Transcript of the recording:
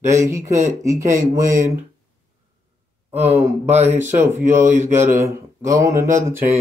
That he can't win by himself. You always gotta go on another team.